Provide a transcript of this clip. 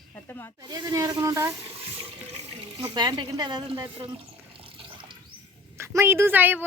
சட்டை பெரிய துணியாக இருக்கணும்டா. உங்கள் பேண்ட்டு கிண்டு ஏதாவது இருந்தா எடுத்துருங்க. அம்மா, இதுவும் சாய.